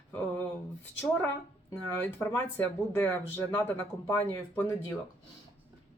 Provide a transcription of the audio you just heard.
Вчора. Інформація буде вже надана компанією в понеділок.